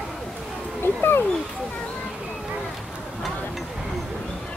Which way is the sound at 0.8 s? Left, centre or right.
Left.